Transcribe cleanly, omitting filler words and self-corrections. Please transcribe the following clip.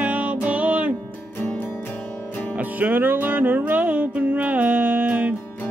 Cowboy, I should have learned to rope and ride.